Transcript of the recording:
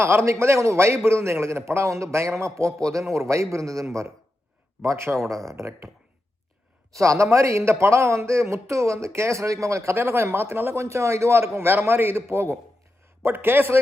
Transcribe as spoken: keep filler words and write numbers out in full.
ஆரம்பிக்கும் போதே கொஞ்சம் வைப் இருந்தது எங்களுக்கு. இந்த படம் வந்து பயங்கரமாக போக போகுதுன்னு ஒரு வைப் இருந்ததுன்னு பாரு பாட்ஷாவோட டைரக்டர். ஸோ அந்த மாதிரி இந்த படம் வந்து முத்து வந்து கே எஸ் ரவிக்குமார் கொஞ்சம் கதையெல்லாம் கொஞ்சம் மாற்றினால கொஞ்சம் இதுவாக இருக்கும், வேறு மாதிரி இது போகும். But K S.